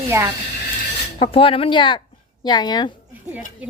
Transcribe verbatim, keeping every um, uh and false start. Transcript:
อยาก พักผ่อนนะมันอยากอยากหยัง อยากกิน